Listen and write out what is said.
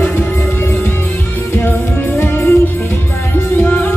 有你泪陪伴我。